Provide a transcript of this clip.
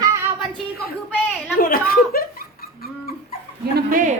ถ้าเอาบัญชีก็คือเป้รับผิดชอบ อยู่นำเป้